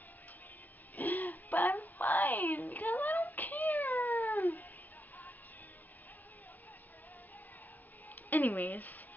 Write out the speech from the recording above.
But I'm fine because I don't care. Anyways,